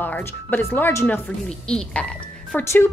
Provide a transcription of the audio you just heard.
Large, but it's large enough for you to eat at. For two